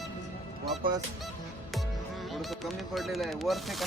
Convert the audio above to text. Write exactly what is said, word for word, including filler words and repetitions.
वापस थोडस कमी पडलेलं आहे. वर फेका.